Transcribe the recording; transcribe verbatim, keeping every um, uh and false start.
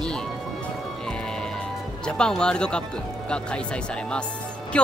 に、えー、ジャパンワールドカップが開催されます。今日。